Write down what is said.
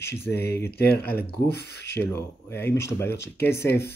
שזה יותר על הגוף שלו, האם יש לו בעיות של כסף.